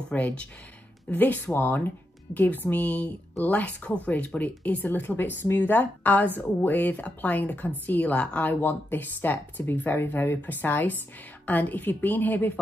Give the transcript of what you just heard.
Coverage. This one gives me less coverage, but it is a little bit smoother. As with applying the concealer, I want this step to be very, very precise. And if you've been here before,